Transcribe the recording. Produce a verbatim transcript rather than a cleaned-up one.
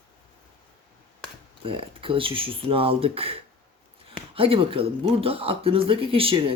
Evet, kılıç üçlüsünü aldık. Hadi bakalım, burada aklınızdaki kişinin